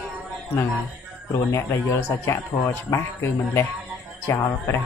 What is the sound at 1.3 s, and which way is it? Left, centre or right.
Speech, left.